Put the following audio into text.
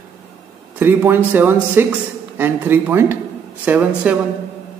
3.76 and 3.77.